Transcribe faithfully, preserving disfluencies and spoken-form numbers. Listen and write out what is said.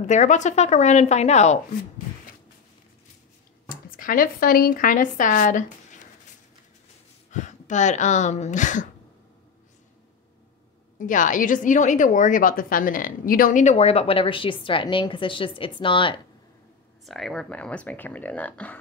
They're about to fuck around and find out. It's kind of funny, kind of sad, but, um, yeah, you just, you don't need to worry about the feminine. You don't need to worry about whatever she's threatening, because it's just, it's not, sorry, where's my, where's my camera doing that?